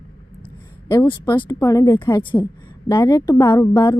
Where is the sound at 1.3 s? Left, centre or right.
Centre.